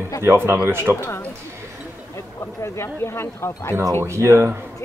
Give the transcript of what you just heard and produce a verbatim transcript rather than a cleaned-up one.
Die Aufnahme gestoppt. Genau, hier.